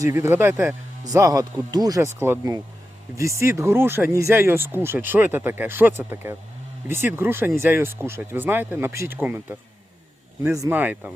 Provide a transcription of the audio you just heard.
Відгадайте загадку дуже складну. Висит груша, нельзя ее скушать. Що це таке? Що це таке? Висит груша, нельзя ее скушать. Ви знаєте? Напишіть в коментах. Не знаєте.